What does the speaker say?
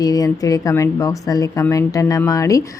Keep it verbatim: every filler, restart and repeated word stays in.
ಅಂತೇಳಿ ಕಮೆಂಟ್ ಬಾಕ್ಸಲ್ಲಿ ಕಮೆಂಟನ್ನು ಮಾಡಿ.